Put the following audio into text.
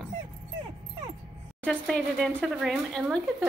Just made it into the room, and look at